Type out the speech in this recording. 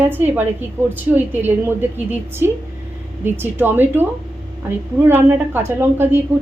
আছে। এবারে কি করছি, ওই তেলের মধ্যে কি দিচ্ছি, দিচ্ছি টমেটো। আমি পুরো রান্নাটা কাঁচা লঙ্কা দিয়ে করছি।